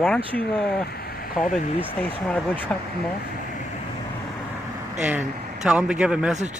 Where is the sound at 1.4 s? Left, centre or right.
Left.